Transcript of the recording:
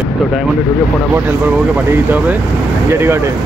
তো ডায়মন্ডে ঢুকে ফটাফট হেল্পার বাবুকে পাঠিয়ে দিতে হবে জেটি ঘাটে।